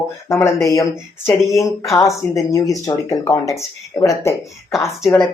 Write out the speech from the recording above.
നമ്മൾ എന്ത് ചെയ്യും? Studying caste in the new historical context. ഇവിടുത്തെ കാസ്റ്റുകളെ.